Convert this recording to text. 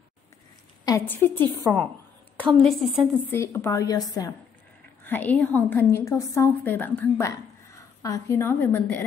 Activity 4. Complete the sentences about yourself. Hãy hoàn thành những câu sau về bản thân bạn. Khi nói về mình thì ở